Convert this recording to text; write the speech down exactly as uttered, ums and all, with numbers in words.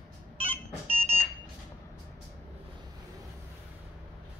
(no speech)